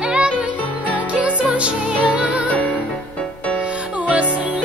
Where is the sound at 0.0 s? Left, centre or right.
Right.